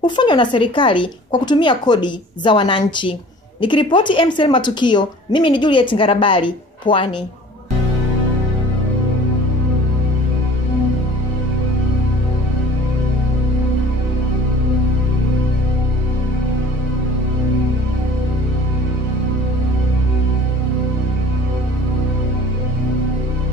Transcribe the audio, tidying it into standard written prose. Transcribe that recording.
Hufanywa na serikali kwa kutumia kodi za wananchi. Nikiripoti MCL Matukio, mimi ni Juliet Ngarabali, Pwani.